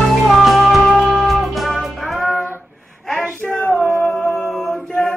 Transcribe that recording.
O bàbá, ẹ ṣé o.